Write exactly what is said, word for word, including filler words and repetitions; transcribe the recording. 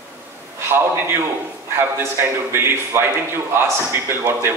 How did you have this kind of belief? Why didn't you ask people what they